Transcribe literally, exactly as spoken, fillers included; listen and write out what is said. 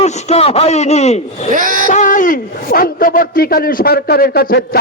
হয়নি। তাই অন্তর্বর্তীকালীন সরকারের কাছে।